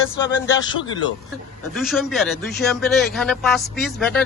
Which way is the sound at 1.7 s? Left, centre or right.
Centre.